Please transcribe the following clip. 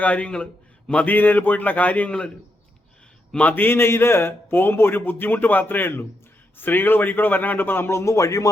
കാര്യങ്ങൾ, മദീനയിൽ പോയിട്ടുള്ള കാര്യങ്ങൾ. മദീനയിൽ പോകുമ്പോൾ ഒരു ബുദ്ധിമുട്ട് മാത്രമേ ഉള്ളൂ. സ്ത്രീകൾ വഴിക്കൂടെ വരണ കണ്ടപ്പോൾ നമ്മളൊന്ന് വഴി.